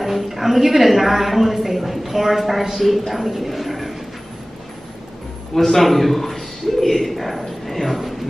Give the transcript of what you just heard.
Like, I'm gonna give it a 9. I don't wanna say like porn star shit, but I'm gonna give it a 9. What's something you shit? God damn.